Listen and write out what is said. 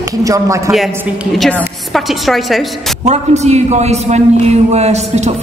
King John, like I'm speaking now. Just spat it straight out. What happened to you guys when you were split up?